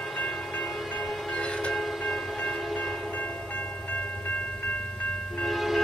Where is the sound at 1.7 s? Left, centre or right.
Centre.